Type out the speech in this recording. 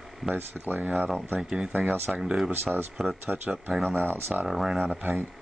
Basically, I don't think anything else I can do besides put a touch-up paint on the outside. I ran out of paint.